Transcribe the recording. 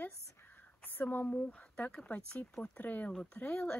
Самому, так и пойти по трейлу. Трейл —